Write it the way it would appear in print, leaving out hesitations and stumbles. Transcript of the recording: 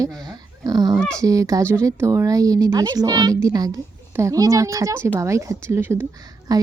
হচ্ছে গাজরের, তো ওরাই এনে দিয়েছিল অনেক দিন আগে, তো এখনও আর খাচ্ছে, বাবাই খাচ্ছিল শুধু। আর।